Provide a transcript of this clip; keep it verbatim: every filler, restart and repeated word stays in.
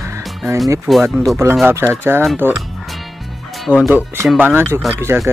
Nah, ini buat untuk pelengkap saja, untuk untuk simpanan juga bisa guys.